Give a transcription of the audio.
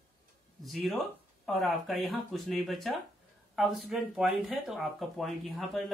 0 और आपका यहाँ कुछ नहीं बचा। अब स्टूडेंट पॉइंट है तो आपका पॉइंट यहाँ पर।